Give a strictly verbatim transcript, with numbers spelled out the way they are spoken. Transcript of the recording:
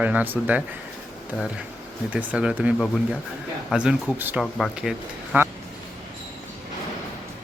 कळणार सुद्धा आहे. तर इथे सगळं तुम्ही बघून घ्या. अजून खूप स्टॉक बाकी आहेत. हां.